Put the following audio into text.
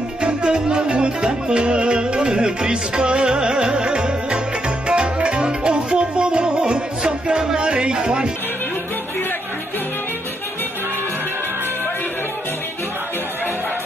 Cântă lăutar pe prispă. Of, of, of, of, soacra mare-i coartă. YouTube direct, YouTube.